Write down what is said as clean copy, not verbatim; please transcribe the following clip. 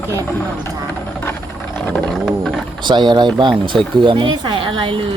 แก๊สพี่น้องจ้า โอ้ใส่อะไรบ้าง ใส่เกลือไหม ไม่ได้ใส่อะไรเล